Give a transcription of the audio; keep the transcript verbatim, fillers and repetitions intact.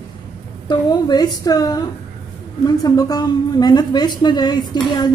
तो वो waste means हम लोग का मेहनत वेस्ट न जाए, इसके लिए आज।